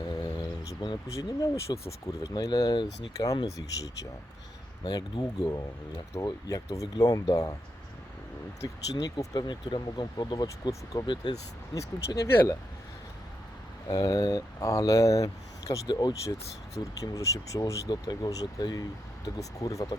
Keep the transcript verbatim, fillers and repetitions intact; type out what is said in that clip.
Żeby one później nie miały się o co wkurwiać, na ile znikamy z ich życia, na jak długo, jak to, jak to wygląda. Tych czynników pewnie, które mogą powodować wkurw u kobiet, jest nieskończenie wiele. Ale każdy ojciec córki może się przyłożyć do tego, że tej, tego wkurwa tak